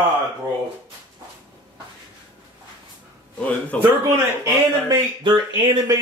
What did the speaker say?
God, bro. Oh, they're gonna animate. They're animating.